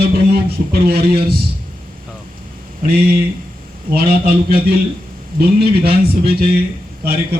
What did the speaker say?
प्रमुख super warriors आणि वाडा तालुक्यातील दोन्ही विधानसभेचे कार्यकर्ते.